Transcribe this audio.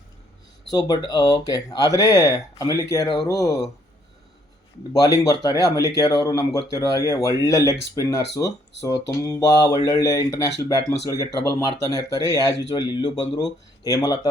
So but okay, ಆದರೆ ಅಮೆಲಿ care ಅವರು bowling ಬರ್ತಾರೆ. ಅಮೆಲಿ ಕೇರ್ ಅವರು ನಮ್ಗೆ ಗೊತ್ತಿರೋ ಹಾಗೆ ಒಳ್ಳೆ ಲೆಗ್ ಸ್ಪಿನ್ನರ್ಸು. ಸೊ ತುಂಬ ಒಳ್ಳೊಳ್ಳೆ ಇಂಟರ್ನ್ಯಾಷನಲ್ ಬ್ಯಾಟ್ಮನ್ಸ್ಗಳಿಗೆ ಟ್ರಬಲ್ ಮಾಡ್ತಾನೆ ಇರ್ತಾರೆ. ಆ್ಯಸ್ ಯೂಶುವಲ್ ಇಲ್ಲೂ ಬಂದರು ಹೇಮಲತಾ.